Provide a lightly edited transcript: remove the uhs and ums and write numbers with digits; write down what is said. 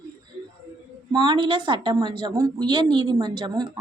மாநில சட்டமன்றமும் உயர் நீதிமன்றமும்.